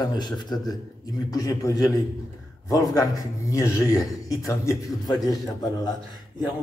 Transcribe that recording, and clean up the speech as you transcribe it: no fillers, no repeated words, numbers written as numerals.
Jeszcze wtedy i mi później powiedzieli, Wolfgang nie żyje i to nie pił 20 parę lat. I ja mówię,